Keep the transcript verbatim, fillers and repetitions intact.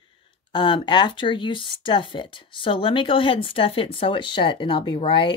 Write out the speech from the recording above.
um, after you stuff it. So let me go ahead and stuff it and sew it shut, and I'll be right